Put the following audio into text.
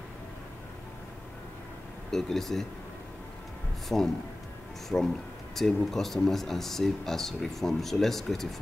Okay, let's say form from table customers and save as reform. So let's create a form.